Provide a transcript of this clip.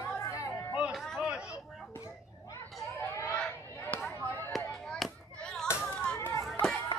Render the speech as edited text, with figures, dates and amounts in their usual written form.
Push, push.